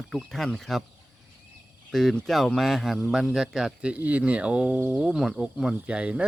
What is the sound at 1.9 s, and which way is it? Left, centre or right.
Speech, centre.